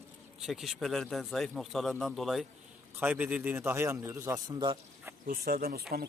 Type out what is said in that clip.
Çekişmelerden, zayıf noktalarından dolayı kaybedildiğini dahi anlıyoruz. Aslında Ruslardan Osmanlı